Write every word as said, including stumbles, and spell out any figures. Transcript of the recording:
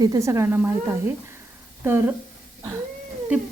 ते तर सगळ्यांना माहीत आहे. तर ते.